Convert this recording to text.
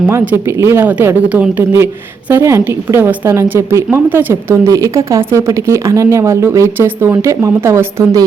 అని చెప్పి లీలావతి అడుగుతూ ఉంటుంది. సరే ఆంటీ ఇప్పుడే వస్తానని చెప్పి మమత చెప్తుంది. ఇక కాసేపటికి అనన్య వాళ్ళు వెయిట్ చేస్తూ ఉంటే మమత వస్తుంది.